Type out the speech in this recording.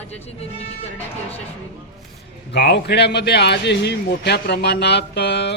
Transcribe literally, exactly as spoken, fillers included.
समाजाची निर्मिती करण्यात यशस्वी होऊ. गावखेड्यामध्ये आजही मोठ्या प्रमाणात.